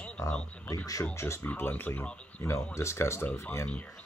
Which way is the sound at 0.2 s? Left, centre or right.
Left.